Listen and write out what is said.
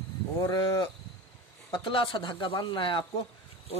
और पतला सा धागा बांधना है आपको। और